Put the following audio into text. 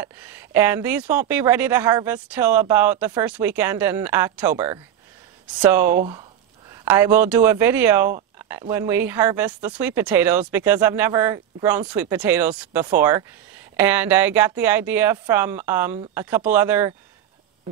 And these won't be ready to harvest till about the first weekend in October. So I will do a video when we harvest the sweet potatoes, because I've never grown sweet potatoes before. And I got the idea from a couple other